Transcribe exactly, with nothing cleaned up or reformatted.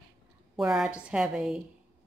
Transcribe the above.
where I just have a